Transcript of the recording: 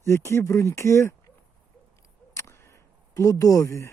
Які бруньки плодові.